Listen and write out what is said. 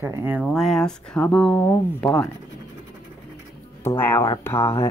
And last, come on, bonnet. Flower pot.